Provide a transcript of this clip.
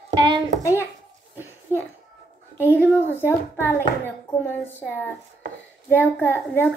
En ja. En jullie mogen zelf bepalen in de comments welke